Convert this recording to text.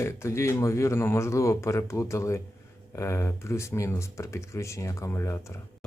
Тоді, ймовірно, можливо, переплутали плюс-мінус при підключенні акумулятора.